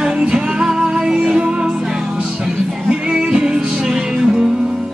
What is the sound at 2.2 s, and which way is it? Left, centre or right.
Music, right.